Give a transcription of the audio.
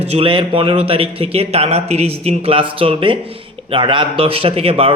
জুলাইয়ের 15 তারিখ থেকে টানা 30 দিন ক্লাস চলবে, রাত 10টা থেকে 12।